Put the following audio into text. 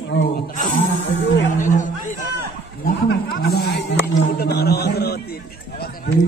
ඔව්. ලකුණු ලබා ගන්නවා.